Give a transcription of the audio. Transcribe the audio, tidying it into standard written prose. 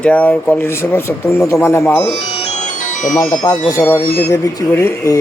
এটা কোয়ালিটি সবচেয়ে উন্নত মানের মাল। তো মালটা 5 বছর ওয়ারেন্টি দিয়ে বিক্রি করি। এই।